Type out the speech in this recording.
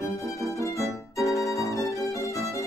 (no speech)